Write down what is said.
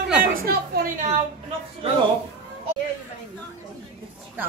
No, it's not funny now. Enough. Shut up.